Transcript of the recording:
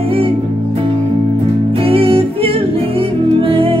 If you leave me.